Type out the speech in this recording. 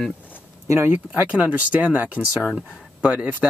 You know, I can understand that concern, but if